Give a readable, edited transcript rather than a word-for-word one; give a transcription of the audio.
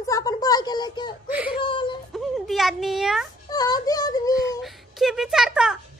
से अपन भाई के लेके कूद रहल है। दियादनी। हां दियादनी। की विचार तो?